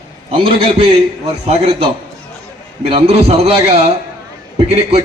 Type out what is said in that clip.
అందరూ కలిపి వారికి సహకరిద్దాం. మీరందరూ సరదాగా పిక్నిక్.